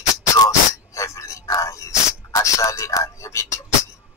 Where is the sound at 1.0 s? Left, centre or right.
Left.